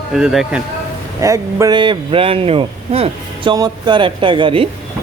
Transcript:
এই যে দেখেন, একবারে ব্র্যান্ড নিউ, হ্যাঁ, চমৎকার একটা গাড়ি।